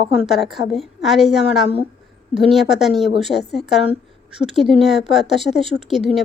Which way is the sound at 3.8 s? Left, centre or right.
Right.